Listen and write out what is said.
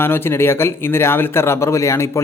മനോജ് നെടിയാക്കൽ. ഇന്ന് രാവിലത്തെ റബ്ബർ വിലയാണ് ഇപ്പോൾ.